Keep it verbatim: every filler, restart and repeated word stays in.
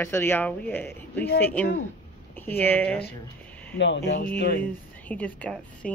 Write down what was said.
So y'all, we at, we sitting here. No, that was three. He just got seen.